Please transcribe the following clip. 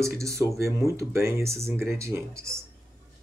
Que dissolver muito bem esses ingredientes.